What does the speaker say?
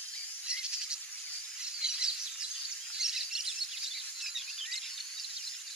(no speech)